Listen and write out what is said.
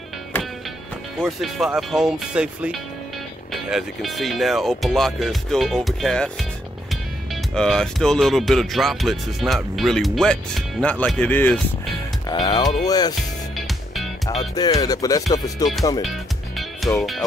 465 home safely. As you can see now, Opa-locka is still overcast. Still a little bit of droplets. It's not really wet, not like it is out west, out there, but that stuff is still coming. So I